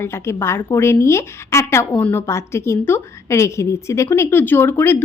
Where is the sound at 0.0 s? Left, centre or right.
Left.